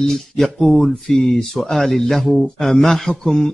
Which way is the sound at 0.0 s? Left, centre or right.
Centre.